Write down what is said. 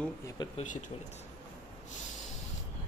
Il n'y a pas de papier toilette.